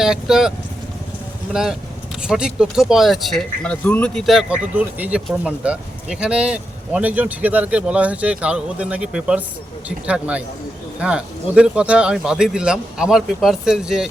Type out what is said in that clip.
একটা মানে সঠিক তথ্য পাওয়া যাচ্ছে, মানে দুর্নীতিটা কতদূর, এই যে প্রমাণটা। এখানে অনেকজন ঠিকাদারকে বলা হয়েছে ওদের নাকি পেপারস ঠিকঠাক নাই। হ্যাঁ, ওদের কথা আমি বাদই দিলাম। আমার পেপারসের যে